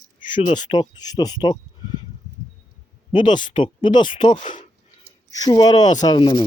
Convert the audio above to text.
Şu da stok, şu da stok. Bu da stok, bu da stok. Şu varroa hasarından.